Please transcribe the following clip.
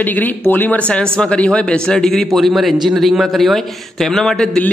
Degree polymer સાયન્સમાં કરી હોય, bachelor degree polymer એન્જિનિયરિંગમાં કરી હોય, તો એમના માટે દિલ્હી.